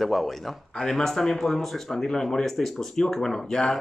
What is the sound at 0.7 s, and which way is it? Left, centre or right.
Speech, centre.